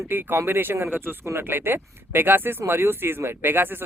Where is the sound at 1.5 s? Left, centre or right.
Right.